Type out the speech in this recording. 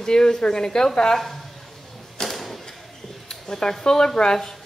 Do is we're going to go back with our fuller brush.